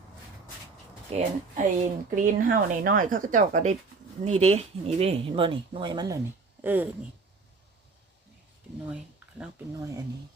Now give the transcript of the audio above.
แกนไอ้ greenhouse น้อยๆเขาก็เจ้าก็ได้นี่เด้นี่เว้ยเห็นบ่นี่หน่วยมันแล้วนี่เออนี่ เป็นหน่วยกำลังเป็นหน่วยอันนี้